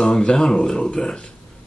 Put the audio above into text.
Song down a little bit.